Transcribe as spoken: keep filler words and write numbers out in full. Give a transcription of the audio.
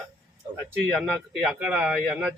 వచ్చి అన్న ఈ అక్కడ ఈ అన్న.